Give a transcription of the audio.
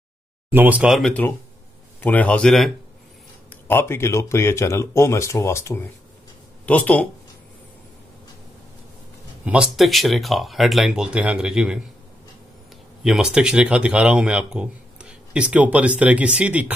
नमस्कार मित्रों, पुनः हाजिर हैं आप ही के लोकप्रिय चैनल ओम एस्ट्रो वास्तु में। दोस्तों, मस्तिष्क रेखा हेडलाइन बोलते हैं अंग्रेजी में। ये मस्तिष्क रेखा दिखा रहा हूं मैं आपको। इसके ऊपर इस तरह की सीधी।